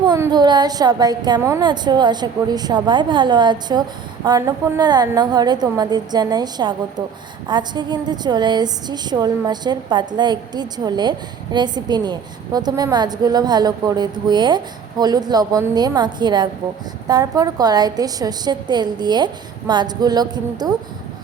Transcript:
বন্ধুরা, সবাই কেমন আছো? আশা করি সবাই ভালো আছো। অন্নপূর্ণা রান্নাঘরে তোমাদের জানাই স্বাগত। আজকে কিন্তু চলে এসেছি শোল মাছের পাতলা একটি ঝোলের রেসিপি নিয়ে। প্রথমে মাছগুলো ভালো করে ধুয়ে হলুদ লবণ দিয়ে মাখিয়ে রাখবো। তারপর কড়াইতে সর্ষের তেল দিয়ে মাছগুলো কিন্তু